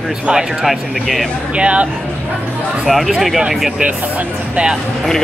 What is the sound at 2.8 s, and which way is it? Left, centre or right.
Speech, centre.